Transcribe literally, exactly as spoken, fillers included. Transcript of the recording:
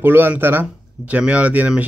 පුළුවන් තරම් ජෙමියා වල තියෙන.